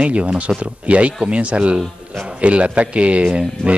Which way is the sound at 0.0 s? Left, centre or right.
Right.